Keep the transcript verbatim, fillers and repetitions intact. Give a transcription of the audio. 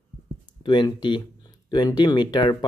twenty twenty meter.